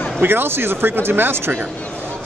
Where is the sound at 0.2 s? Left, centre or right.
Right.